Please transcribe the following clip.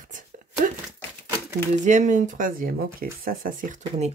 Une deuxième et une troisième. Ok, ça s'est retourné.